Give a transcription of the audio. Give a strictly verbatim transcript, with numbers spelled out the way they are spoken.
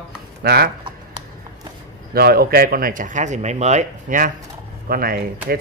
Đó. Rồi ok, con này chả khác gì máy mới nhá. Con này thế.